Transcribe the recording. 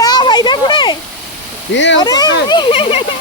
वैभ्या कुठे? अरे.